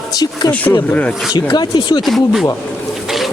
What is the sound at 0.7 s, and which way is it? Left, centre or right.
Speech, left.